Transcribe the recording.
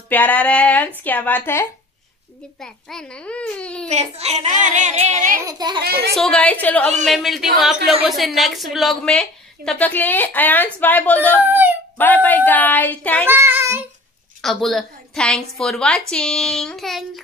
प्यारा रहा है अंश, क्या बात है, पैसा है ना, पैसा है ना। अरे अरे अरे। सो गाइस चलो अब मैं मिलती हूँ आप लोगों से नेक्स्ट व्लॉग में, तब तक ले अयांश बाय बोल दो। Bye bye guys, thanks. अब बोलो thanks for watching.